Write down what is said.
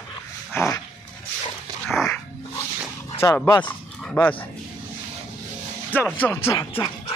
ચાલો, બસ બસ, ચલો ચલો ચલો ચલો.